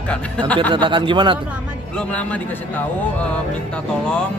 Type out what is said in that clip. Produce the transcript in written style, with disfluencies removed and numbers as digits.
Hampir dadakan gimana tuh? Belum lama dikasih tahu, minta tolong.